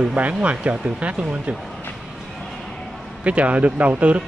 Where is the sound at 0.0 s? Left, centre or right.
Right.